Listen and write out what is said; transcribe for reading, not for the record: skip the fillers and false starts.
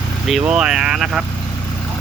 รีโว IR นะครับ